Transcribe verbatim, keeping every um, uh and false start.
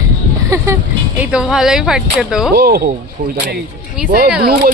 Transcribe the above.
এই তো ভালোই ফাটছে তো। ও। মিস হয়ে গেল। ব্লু।